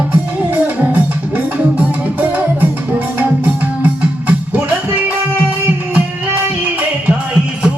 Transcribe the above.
வேண்டும் வரத்தை தந்தாளம்மா. குழந்தை நகரின் எல்லையிலே தாய்.